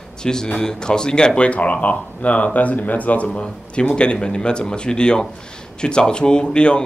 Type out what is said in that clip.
其实考试应该也不会考了哈。那但是你们要知道怎么题目给你们，你们要怎么去利用，去找出利用。